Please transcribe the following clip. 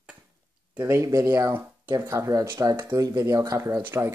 Delete video, give copyright strike, delete video, copyright strike.